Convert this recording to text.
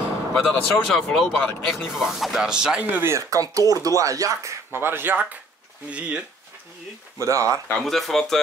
Maar dat het zo zou verlopen had ik echt niet verwacht. Daar zijn we weer, kantoor de la Jac. Maar waar is Jac? Niet hier. Maar daar. Nou, we moeten even wat